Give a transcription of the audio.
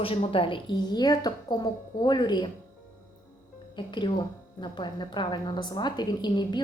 Моделі. І є в такому кольорі екрю, напевне, правильно назвати. Він і не білий.